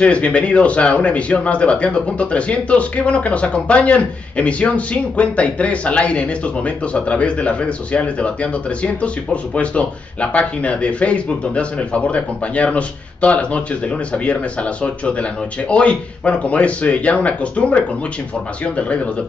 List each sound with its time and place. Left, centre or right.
0.0 s a man's voice: left